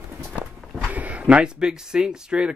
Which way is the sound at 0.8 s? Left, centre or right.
Right.